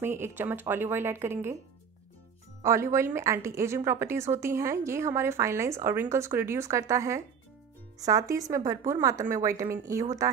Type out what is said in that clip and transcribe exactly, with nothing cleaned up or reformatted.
में एक चम्मच olive oil add करेंगे। ऑलिव ऑयल में anti ageing properties होती हैं, ये हमारे फाइन लाइंस और रिंकल्स को रिड्यूस करता है। साथ ही इसमें भरपूर मात्रा में विटामिन ई होता है।